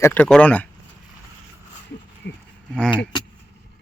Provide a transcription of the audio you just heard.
একটা করো না। হ্যাঁ।